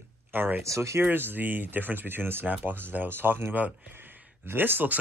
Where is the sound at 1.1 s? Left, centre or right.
Right.